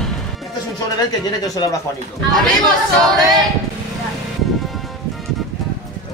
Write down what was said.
Este es un sobre que quiere que se lo abra Juanito. ¡Abrimos sobre!